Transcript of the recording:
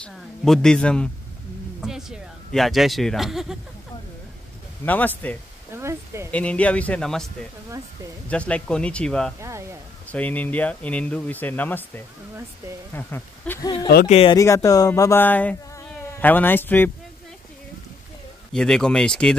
Buddhism. Jai Shri Ram. Yeah, Jai Shri Ram. Namaste. Namaste. In India we say namaste. Namaste. Just like konnichiwa. Yeah. So in India, in Hindu we say namaste. Namaste. Okay, arigato. Bye bye. Have a nice trip. ये देखो मैं इसके इधर।